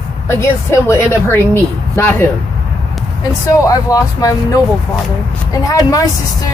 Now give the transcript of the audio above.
Against him would end up hurting me, not him. And so I've lost my noble father, and had my sister.